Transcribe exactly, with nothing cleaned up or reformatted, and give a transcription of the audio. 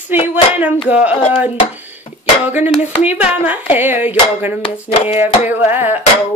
Me when I'm gone. You're gonna miss me by my hair, you're gonna miss me everywhere. Oh.